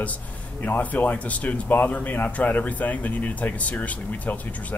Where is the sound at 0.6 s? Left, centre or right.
Left.